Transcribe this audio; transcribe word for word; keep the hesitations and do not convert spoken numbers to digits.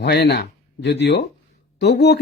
হয় না যদিও, তবুও।